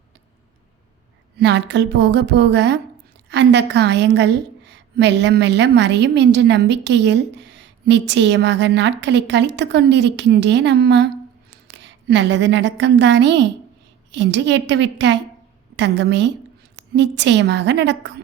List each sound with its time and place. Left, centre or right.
1.4 s a woman's voice: right